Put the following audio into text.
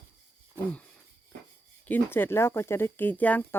กินเสร็จแล้วก็จะได้กรีดยางต่อ